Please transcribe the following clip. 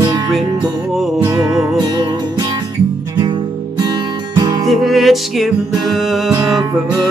And more. Let's give love.